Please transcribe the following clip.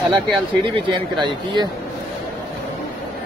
حالانکہ LCD وی چینج کرائی۔ کی ہے؟